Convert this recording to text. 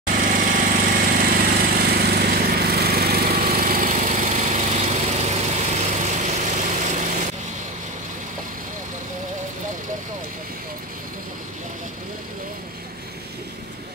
(no speech)